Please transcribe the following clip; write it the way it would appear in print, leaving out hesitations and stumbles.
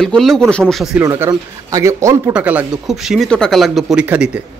করলেও কোনো সমস্যা ছিল না, কারণ আগে অল্প টাকা লাগতো, খুব সীমিত টাকা লাগতো পরীক্ষা দিতে।